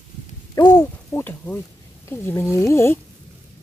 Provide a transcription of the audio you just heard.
Ô, trời ơi, cái gì mà nhiều vậy?